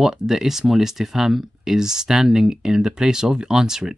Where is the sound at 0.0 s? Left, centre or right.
Centre.